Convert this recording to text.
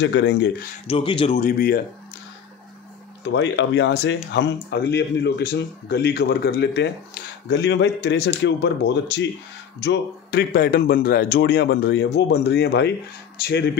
करेंगे, जो कि ज़रूरी भी है। तो भाई अब यहाँ से हम अगली अपनी लोकेशन गली कवर कर लेते हैं। गली में भाई 63 के ऊपर बहुत अच्छी जो ट्रिक पैटर्न बन रहा है, जोड़ियाँ बन रही हैं, वो बन रही हैं भाई 6 रिपीट।